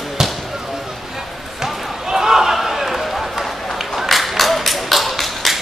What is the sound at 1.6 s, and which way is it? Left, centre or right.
Basketball bounce, centre.